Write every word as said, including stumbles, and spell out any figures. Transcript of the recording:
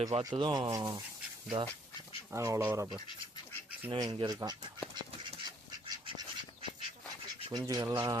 பார்த்ததும் இந்தா நாங்கள் உழவரப்ப சின்னவன் இங்கே இருக்கான். குஞ்சுங்கள்லாம்.